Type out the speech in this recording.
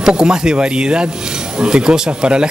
Poco más de variedad de cosas para la